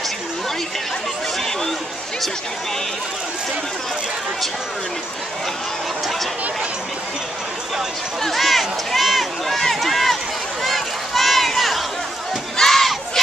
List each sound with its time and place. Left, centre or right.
8.2 s run: centre
10.6 s a sound: centre
12.5 s crowd: centre